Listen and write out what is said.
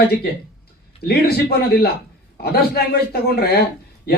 ರಾಜ್ಯಕ್ಕೆ ಲೀಡರ್ಶಿಪ್ ಅನ್ನೋದಿಲ್ಲ. Others language ತಗೊಂಡ್ರೆ.